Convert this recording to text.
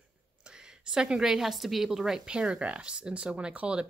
Second grade has to be able to write paragraphs. And so when I call it a